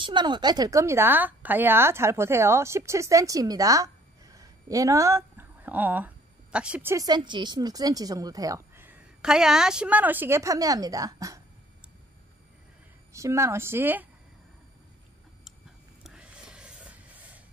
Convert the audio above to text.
10만원 가까이 될 겁니다. 가야 잘 보세요. 17cm입니다. 얘는 딱 17cm, 16cm 정도 돼요. 가야 10만원씩에 판매합니다. 10만원씩.